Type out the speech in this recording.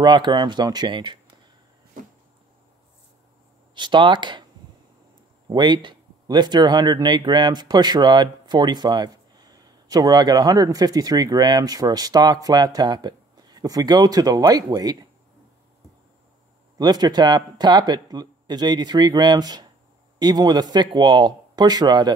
Rocker arms don't change. Stock, weight, lifter 108 grams, push rod 45. So where I got 153 grams for a stock flat tappet. If we go to the lightweight, lifter tappet is 83 grams, even with a thick wall push rod.